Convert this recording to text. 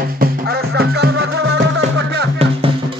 अरे सकाळपासून वाढवतात पट्ट्या.